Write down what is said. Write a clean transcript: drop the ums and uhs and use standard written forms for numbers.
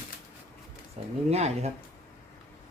ใส่ง่ายๆเลยครับ